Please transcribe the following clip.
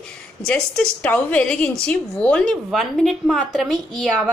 Just stove వెలిగించి only 1 minute మాత్రమే ఈ ఆవాలు.